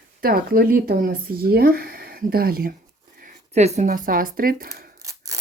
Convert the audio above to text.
Так, Лоліта у нас є. Далі. Це у нас Астрид.